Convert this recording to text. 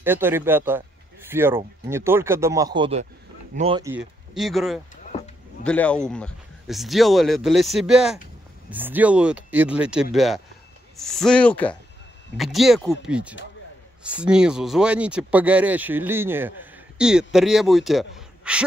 Это, ребята, Феррум. Не только дымоходы, но и игры для умных. Сделали для себя, сделают и для тебя. Ссылка, где купить, снизу. Звоните по горячей линии и требуйте.